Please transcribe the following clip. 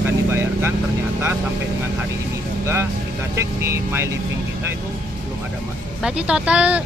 Akan dibayarkan, ternyata sampai dengan hari ini juga kita cek di My Living kita itu belum ada masuk. Berarti total